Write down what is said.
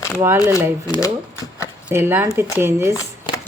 వాళ్ళ లైఫ్లో ఎలాంటి చేంజెస్.